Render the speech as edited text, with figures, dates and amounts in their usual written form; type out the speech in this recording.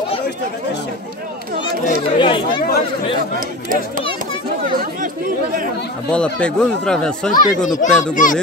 A bola pegou no travessão e pegou no pé do goleiro.